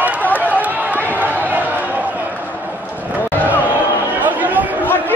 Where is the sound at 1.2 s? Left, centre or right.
Right.